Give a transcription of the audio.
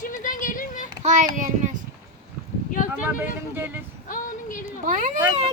İçimizden gelir mi? Hayır, gelmez. Yok. Ama benim gelir. Aa, onun gelir. Bana ne ya?